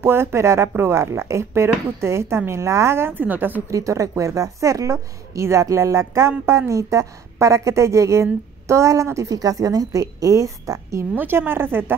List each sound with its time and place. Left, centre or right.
0.0 s speech: right
3.7 s a woman's voice: right
11.1 s a woman's voice: right